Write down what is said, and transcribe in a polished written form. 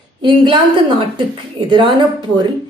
இங்கிலாந்து நாட்டுக்கு எதிரான போரில்.